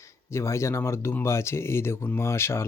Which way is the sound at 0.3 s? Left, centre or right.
Left.